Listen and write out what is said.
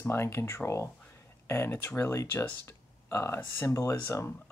Mind control, and it's really just symbolism.